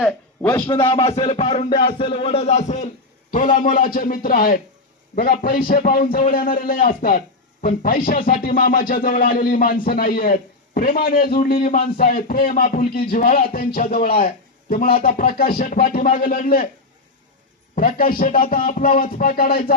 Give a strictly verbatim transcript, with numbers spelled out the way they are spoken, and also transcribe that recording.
वैष्णोधाम असेल, पारुंडे असेल, वडद असेल, तोला मोलाचे मित्र आहेत. बघा, पैसे पाहून जवळ येणारे लय असतात, पण पैशासाठी मामाच्या जवळ आलेली माणसं नाही आहेत. प्रेमाने जुडलेली माणसं आहेत. प्रेम, आपुलकी, जिव्हाळा त्यांच्या जवळ आहे. त्यामुळे आता प्रकाश शेठ पाठीमागे लढले. प्रकाश शेठ आता आपला वचपा काढायचा.